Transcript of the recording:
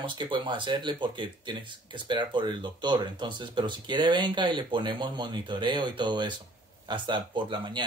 Qué podemos hacerle porque tienes que esperar por el doctor. Entonces, pero si quiere venga y le ponemos monitoreo y todo eso, hasta por la mañana.